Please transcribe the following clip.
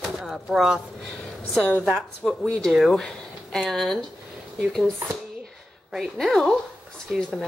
broth. So that's what we do. And you can see right now, excuse the mess.